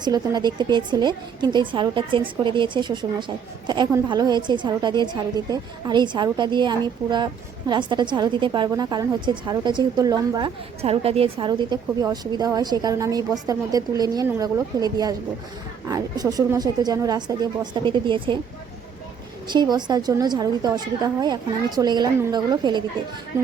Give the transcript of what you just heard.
ছিল, তোমরা দেখতে পেয়েছিলে, কিন্তু এই ঝাড়ুটা চেঞ্জ করে দিয়েছে শ্বশুরমশাই। তো এখন ভালো হয়েছে এই ঝাড়ুটা দিয়ে ঝাড়ু দিতে। আর এই ঝাড়ুটা দিয়ে আমি পুরা রাস্তাটা ঝাড়ু দিতে পারবো না, কারণ হচ্ছে ঝাড়ুটা যেহেতু লম্বা, ঝাড়ুটা দিয়ে ঝাড়ু দিতে খুবই অসুবিধা হয়। সেই কারণে আমি এই বস্তার মধ্যে তুলে নিয়ে নোংরাগুলো ফেলে দিয়ে আসবো। আর শ্বশুরমশাই তো যেন রাস্তা দিয়ে বস্তা পেতে দিয়েছে, সেই বস্তার জন্য ঝাড়ু দিতে অসুবিধা হয়। এখন আমি চলে গেলাম নোংরাগুলো ফেলে দিতে।